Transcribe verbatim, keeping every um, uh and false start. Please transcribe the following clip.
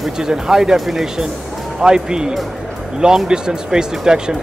Which is in high definition I P long distance face detection.